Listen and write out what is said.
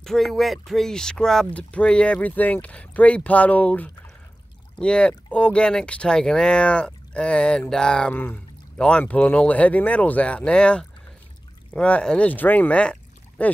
Pre-wet, pre-scrubbed, pre-everything, pre-puddled. Yeah, organics taken out, and I'm pulling all the heavy metals out now. Right, and this dream mat,